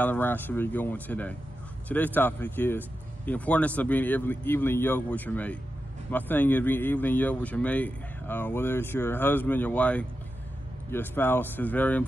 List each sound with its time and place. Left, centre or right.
0.0 s speech: centre